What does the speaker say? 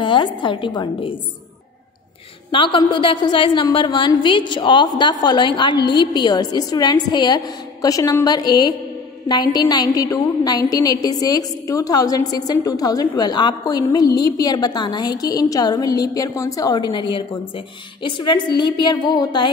Has 31 days. Now come to the exercise number 1. Which of the following are leap years? Students, here question number A 1992, 1986, 2006 and 2012. आपको इनमें leap year बताना है कि इन चारों में leap year कौन से, ऑर्डिनरी ईयर कौन से। Students, leap year वो होता है।